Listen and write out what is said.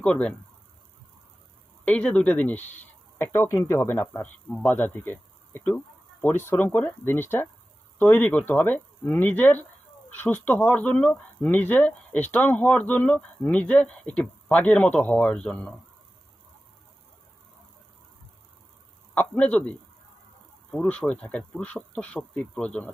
করবেন? এই যে দুইটা জিনিস, একটাও কিনতে হবে না আপনার বাজার থেকে, একটু পরিশ্রম করে জিনিসটা তৈরি করতে হবে নিজের সুস্থ হওয়ার জন্য, নিজে স্ট্রং হওয়ার জন্য, নিজে একটি বাঘের মতো হওয়ার জন্য। আপনি যদি পুরুষ হয়ে থাকেন, পুরুষত্ব শক্তির প্রয়োজন।